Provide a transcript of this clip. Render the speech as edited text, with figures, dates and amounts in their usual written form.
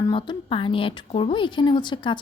মতন পানি অ্যাড করব। এখানে হচ্ছে কাঁচা।